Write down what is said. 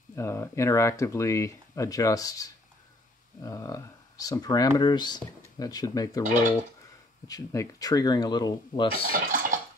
interactively adjust some parameters that should make the roll, it should make triggering a little less.